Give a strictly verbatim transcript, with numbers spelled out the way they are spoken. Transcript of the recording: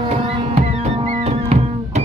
(no speech)